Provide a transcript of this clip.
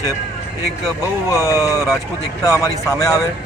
છે. એક બહુ રાજપૂત એકતા અમારી સામે આવે.